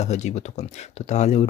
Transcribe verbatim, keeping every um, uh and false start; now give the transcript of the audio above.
হয়ে যাব তখন। তো তাহলে ওই।